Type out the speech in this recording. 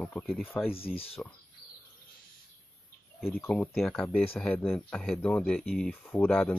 Porque ele faz isso, ó. Ele, como tem a cabeça redonda e furada.